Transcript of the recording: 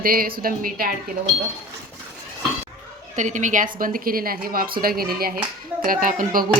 सुद्धा मीठ ॲड केलं होतं. तर इथे मी गॅस बंद केलेला आहे, वाफसुद्धा गेलेली आहे. तर आता आपण बघू.